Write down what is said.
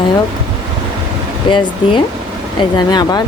যাই হোক, পেঁয়াজ দিয়ে এই যে আমি আবার।